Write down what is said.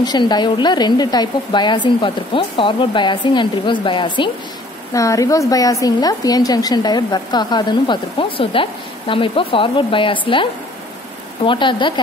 Junction டயோட்ல ரெண்டு type of biasing பார்த்துருப்போம், forward biasing and reverse biasing. Reverse பயாசிங்ல PN junction diode work ஆகாதுன்னு பார்த்துருப்போம். So that நம்ம இப்போ ஃபார்வர்ட் பயாஸ்ல what are the